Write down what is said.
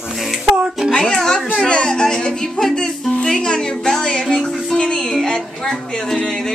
Fuck. I got offered if you put this thing on your belly, it makes you skinny at work the other day. They